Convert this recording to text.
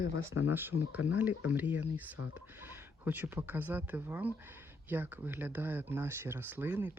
Вас на нашому каналі Омріяний сад. Хочу показати вам, як виглядають наші рослини.